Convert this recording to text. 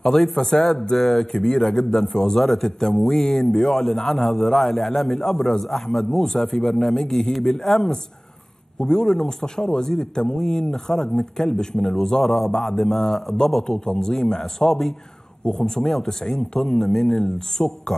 قضية فساد كبيرة جدا في وزارة التموين بيعلن عنها الذراع الإعلامي الأبرز أحمد موسى في برنامجه بالأمس، وبيقول إن مستشار وزير التموين خرج متكلبش من الوزارة بعد ما ضبطوا تنظيم عصابي و590 طن من السكر.